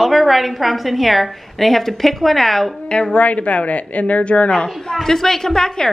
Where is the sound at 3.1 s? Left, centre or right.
Left.